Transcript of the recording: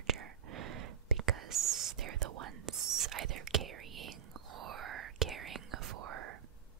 Because they're the ones either carrying or caring for.